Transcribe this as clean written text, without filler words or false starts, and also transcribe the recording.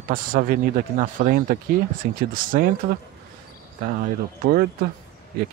Passa essa avenida aqui na frente aqui, sentido centro, tá? Aeroporto. E aqui.